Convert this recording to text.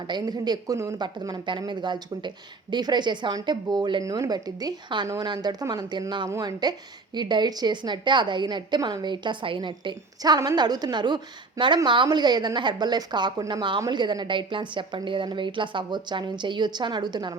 ఎందుకంటే ఎక్కువ నూనె పట్టదు మనం పెనం మీద కాల్చుకుంటే. డీప్ ఫ్రై చేసామంటే బోలెడు నూనె పట్టిద్ది. ఆ నూనె అంతటితో మనం తిన్నాము అంటే ఈ డైట్ చేసినట్టే, అది అయినట్టే, మనం వెయిట్ లాస్ అయినట్టే. చాలామంది అడుగుతున్నారు, మేడం మామూలుగా ఏదన్నా హెర్బల్ లైఫ్ కాకుండా మామూలుగా ఏదన్నా డైట్ ప్లాన్స్ చెప్పండి, ఏదన్నా వెయిట్ లాస్ అవ్వచ్చా, నేను చెయ్యొచ్చా అని అడుగుతున్నారు.